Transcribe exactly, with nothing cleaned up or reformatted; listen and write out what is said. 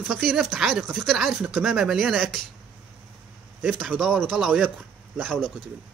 الفقير يفتح، عارف الفقير عارف ان القمامة مليانة اكل، يفتح ويدور ويطلع وياكل. لا حول ولا قوة الا بالله.